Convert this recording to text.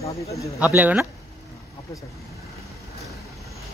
आपल्याकडं ना? आपल्यासाठी.